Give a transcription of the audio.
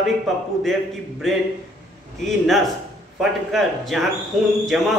पप्पू देव की ब्रेन की नस फटकर जहां खून जमा।